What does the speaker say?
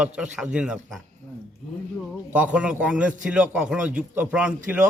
স্বাধীনতা। কখনো কংগ্রেস ছিল, কখনো যুক্তফ্রন্ট ছিল।